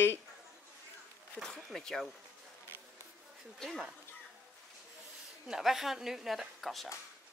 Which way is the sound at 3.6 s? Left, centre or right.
Centre.